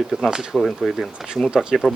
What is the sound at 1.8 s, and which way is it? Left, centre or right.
Speech, left.